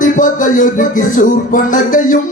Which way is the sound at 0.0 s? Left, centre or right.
Left.